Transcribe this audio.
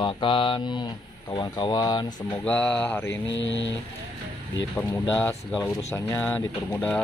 Doakan kawan-kawan semoga hari ini dipermudah segala urusannya, dipermudah.